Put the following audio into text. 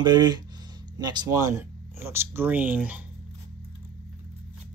Baby. Next one. Looks green.